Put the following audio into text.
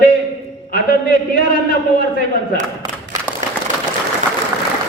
आदरणीय TR Anna Pawar साहेबांचा.